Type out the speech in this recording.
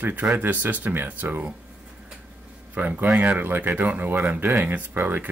Tried this system yet, so if I'm going at it like I don't know what I'm doing, it's probably